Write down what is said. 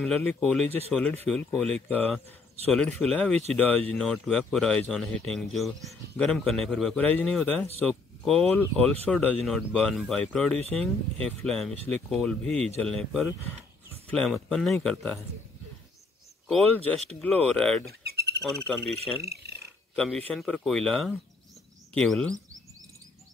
Similarly, coal is a solid fuel. कोल एक solid fuel है which does not vaporize on heating, जो गर्म करने पर वेपोराइज नहीं होता है। So coal also does not burn by producing a flame, इसलिए कोल भी जलने पर फ्लेम उत्पन्न नहीं करता है। Coal just glow red on combustion. Combustion पर कोयला केवल।